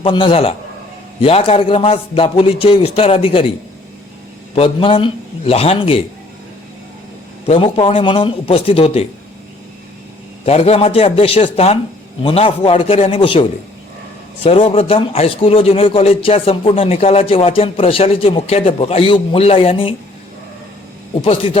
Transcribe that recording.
संपन्न झाला. या कार्यक्रमास दापोलीचे विस्तार अधिकारी पद्मनंद लहानगे प्रमुख पाहुणे म्हणून उपस्थित होते. कार्यक्रमाचे अध्यक्षस्थान मुनाफ वाडकर यांनी भूषवले. सर्वप्रथम हायस्कूल व ज्युनियर कॉलेजच्या संपूर्ण निकालाचे वाचन प्रशालेचे मुख्याध्यापक अय्यूब मुल्ला यांनी उपस्थित.